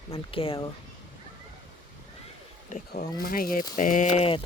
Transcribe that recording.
มันแก้ว ได้ของมาให้ยายแปร.